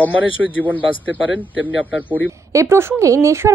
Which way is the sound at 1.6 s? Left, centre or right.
Left.